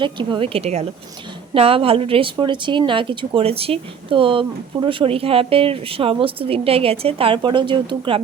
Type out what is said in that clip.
কীভাবে কেটে গেল। না ভালো ড্রেস পরেছি, না কিছু করেছি, তো পুরো শরীর খারাপের সমস্ত দিনটাই গেছে। তারপরেও যেহেতু গ্রামে।